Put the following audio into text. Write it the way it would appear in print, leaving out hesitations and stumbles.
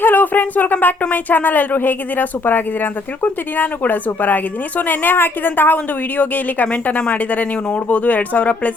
Hello friends, welcome back to my channel. ಎಲ್ಲರೂ ಹೇಗಿದ್ದೀರಾ? Super ಆಗಿದ್ದೀರಾ ಅಂತ ತಿಳ್ಕೊಂತೀನಿ. ನಾನು ಕೂಡ ಸೂಪರ್ ಆಗಿದ್ದೀನಿ. ಸೊ ನಿನ್ನೆ ಹಾಕಿದಂತಹ ಒಂದು ವಿಡಿಯೋಗೆ ಇಲ್ಲಿ ಕಮೆಂಟನ್ನು ಮಾಡಿದ್ದಾರೆ, ನೀವು ನೋಡ್ಬೋದು. 2000 ಪ್ಲಸ್.